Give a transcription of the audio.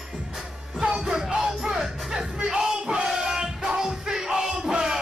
Open, open, yes we open. The whole scene open.